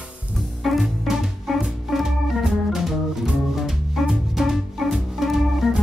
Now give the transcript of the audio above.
(no speech)